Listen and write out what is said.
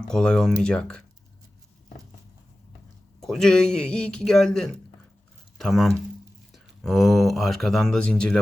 Kolay olmayacak. Koca ayı, iyi ki geldin. Tamam. Oo, arkadan da zincirle.